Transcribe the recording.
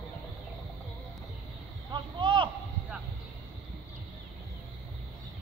Touch ball. Yeah.